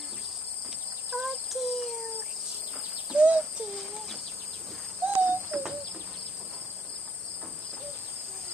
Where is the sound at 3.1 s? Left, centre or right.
Right.